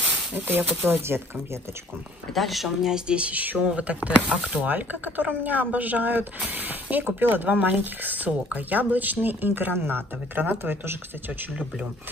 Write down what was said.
Это я купила деткам веточку. Дальше у меня здесь еще вот такая актуалька, которую меня обожают. И купила два маленьких сока. Яблочный и гранатовый. Гранатовый тоже, кстати, очень люблю.